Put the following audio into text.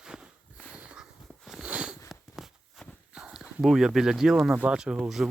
Був я біля Ділана, бачив його вживу.